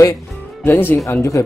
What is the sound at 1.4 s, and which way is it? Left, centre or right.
Speech, left.